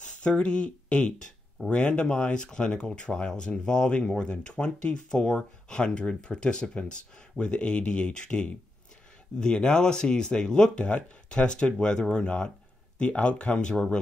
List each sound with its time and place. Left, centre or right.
0.3 s speech: left